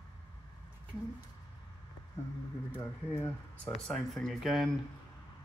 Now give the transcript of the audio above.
Okay. And we're going to go here. So same thing again.